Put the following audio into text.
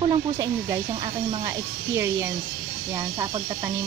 Ko lang po sa inyo guys ang aking mga experience yan sa pagtatanim.